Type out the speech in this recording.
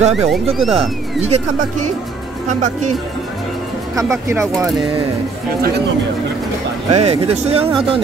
다음에 엄청 크다. 이게 탐바키? 탐바키? 탐바키라고 하네. 작은 놈이에요. 네, 근데 수영하던.